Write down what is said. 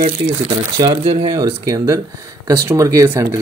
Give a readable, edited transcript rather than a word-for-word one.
Battery, इसी तरह charger है और इसके अंदर customer care centre.